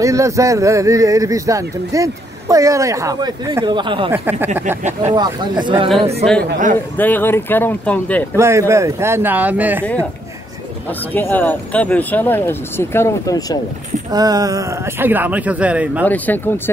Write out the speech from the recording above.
Yella Zahir, lbizdan n temdint, وهي رايحة. Day ɣur-i 40 ans day. الله يبارك. نعم. Parce que قبل إن شاء الله، c'est 40 ans إن شاء الله. Acḥal deg leɛmer-ik a Zahir a yemma? Ɣur-i 55.